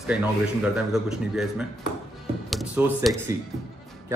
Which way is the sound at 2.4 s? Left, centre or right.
Centre.